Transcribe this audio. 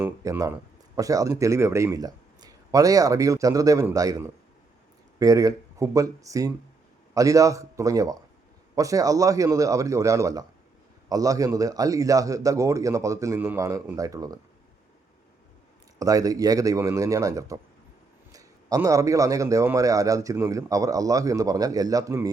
എന്നാണ്. പക്ഷേ അതിന് തെളിവ് എവിടെയുമില്ല. പഴയ അറബികൾ ചന്ദ്രദേവൻ ഉണ്ടായിരുന്നു. പേരുകൾ ഹുബൽ, സീൻ, അലിലാഹ് തുടങ്ങിയവ. പക്ഷേ അള്ളാഹ് എന്നത് അവരിൽ ഒരാളുമല്ല. അള്ളാഹ് എന്നത് അൽ ഇലാഹ്, the God എന്ന പദത്തിൽ നിന്നുമാണ് ഉണ്ടായിട്ടുള്ളത്. അതായത് ഏകദൈവം എന്ന് തന്നെയാണ് അതിന്റെ അർത്ഥം. അന്ന് അറബികൾ അനേകം ദേവന്മാരെ ആരാധിച്ചിരുന്നെങ്കിലും അവർ അള്ളാഹു എന്ന് പറഞ്ഞാൽ എല്ലാത്തിനും.